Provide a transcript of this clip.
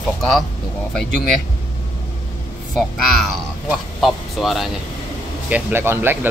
Vokal, tuh kalau zoom ya. Vokal. Wah, top suaranya. Oke, black on black.